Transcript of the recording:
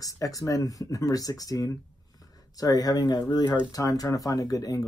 X-Men number 16. Sorry, having a really hard time trying to find a good angle.